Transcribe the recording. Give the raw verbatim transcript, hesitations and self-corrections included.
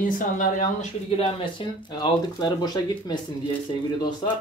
İnsanlar yanlış bilgilenmesin, aldıkları boşa gitmesin diye sevgili dostlar.